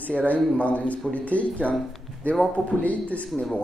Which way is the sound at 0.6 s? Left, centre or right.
Left.